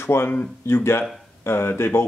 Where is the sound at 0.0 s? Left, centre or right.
Left.